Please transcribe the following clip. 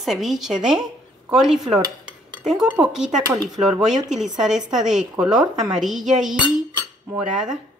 Ceviche de coliflor. Tengo poquita coliflor, voy a utilizar esta de color amarilla y morada.